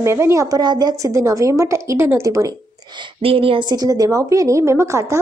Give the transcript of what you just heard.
මෙවැනි අපරාධයක් සිදු නොවීමට ඉඩ නොතිබුණි. දියණියන් සිටින දෙමව්පියනි, මෙම කතාව.